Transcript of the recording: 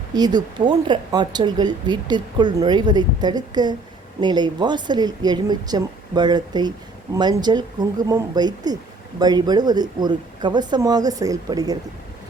இது போன்ற ஆற்றல்கள் வீட்டிற்குள் நுழைவதை தடுக்க நிலைவாசலில் எலுமிச்சம் பழத்தை மஞ்சள் குங்குமம் வைத்து வழிபடுவது ஒரு கவசமாக செயல்படுகிறது.